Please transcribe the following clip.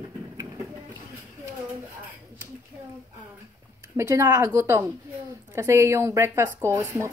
Medyo nakakagutom. Kasi yung breakfast ko, smoothie.